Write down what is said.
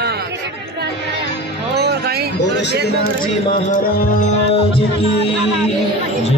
बोलो श्रीनाथ जी महाराज की।